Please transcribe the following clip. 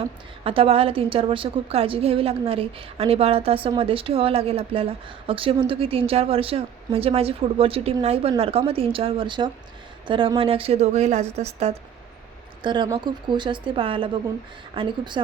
आता बाळाला 3-4 वर्ष खूप काळजी घ्यावी लागणार आहे आणि बाळ आता असं मध्येच ठेवावं लागेल आपल्याला. अक्षय म्हणतो की 3-4 वर्ष म्हणजे माझी फुटबॉलची टीम नाही बनणार का मग 3-4 वर्ष? तर रमा आणि अक्षय दोघंही लाजत असतात. तर रमा खूप खुश असते बाळाला बघून आणि खूप.